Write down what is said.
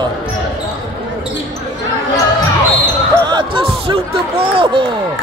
Just shoot the ball.